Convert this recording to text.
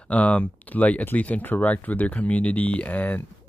To like at least interact with their community and